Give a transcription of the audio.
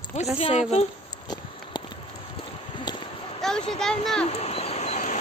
Красиво. То вже давно.